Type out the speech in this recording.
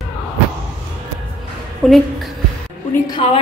উনি খাওয়ার।